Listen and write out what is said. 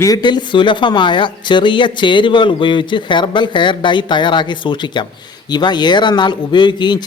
വീട്ടിൽ സുലഭമായ ചെറിയ ചേരുവകൾ ഉപയോഗിച്ച് herbal hair dye തയ്യാറാക്കി സൂക്ഷിക്കാം. ഇവ ഏറെ നാൾ ഉപയോഗിക്കുകയും.